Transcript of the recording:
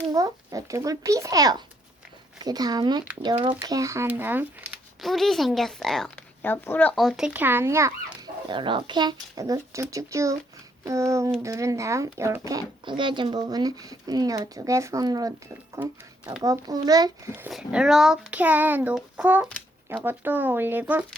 이쪽을 피세요. 그 다음에 이렇게 한 다음 뿔이 생겼어요. 이 뿔을 어떻게 하냐? 이렇게 여기 쭉쭉쭉 누른 다음 이렇게 구겨진 부분은 이쪽에 손으로 넣고 이거 뿔을 이렇게 놓고 이것도 올리고.